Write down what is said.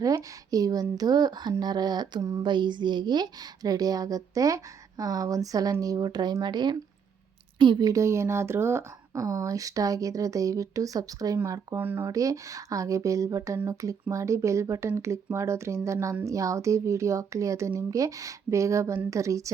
ಈ ಒಂದು ಅನ್ನ ತುಂಬ ಈಸಿಯಾಗಿ ರೆಡಿ ಆಗುತ್ತೆ. ಒಂದು ಸಲ ನೀವು ಟ್ರೈ ಮಾಡಿ. ಈ ವಿಡಿಯೋ ಏನಾದರೂ ಇಷ್ಟ ಆಗಿದ್ದರೆ ದಯವಿಟ್ಟು ಸಬ್ಸ್ಕ್ರೈಬ್ ಮಾಡ್ಕೊಂಡು ನೋಡಿ. ಹಾಗೆ bell button click ಮಾಡಿ. Bell button click ಮಾಡೋದ್ರಿಂದ ನಾನು ಯಾವುದೇ ವಿಡಿಯೋ ಹಾಕಲಿ ಅದು ನಿಮಗೆ ಬೇಗ ಬಂದು ರೀಚ್.